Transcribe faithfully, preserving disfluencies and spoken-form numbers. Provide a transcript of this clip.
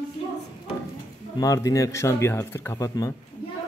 Mardin'e yakışan bir harftir. Kapatma.